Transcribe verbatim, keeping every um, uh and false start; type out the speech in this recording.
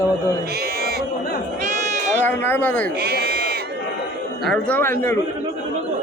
పదహారున్నర పదహైదు. అడుగుతావు అన్నాడు.